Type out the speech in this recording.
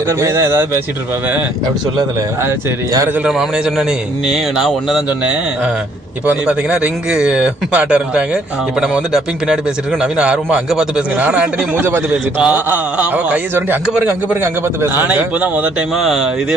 மாதிரி தான் ஏதாவது பேசிட்டு இருப்பாங்க. அப்படி சொல்லாதல. அது சரி. யாரை சொல்ற? மாமனே சொன்ன நீ? நீ நான் ஒன்னதான் சொன்னேன். இப்போ வந்து பாத்தீங்கன்னா ரிங்கு மாட்ட ஆரம்பிச்சாங்க. இப்போ நம்ம வந்து டப்பிங் பின்னாடி பேசிட்டு இருக்கோம். நவீன ஆர்வமா அங்க பார்த்து பேசுங்க. நானும் ஆண்டனி மூஞ்ச பார்த்து பேசிட்டு இருக்கோம். அவ கையை சுரண்டி அங்க பாருங்க, அங்க பாருங்க, அங்க பார்த்து பேசுங்க. நானே இப்போதான் முதல் டைமா இதே.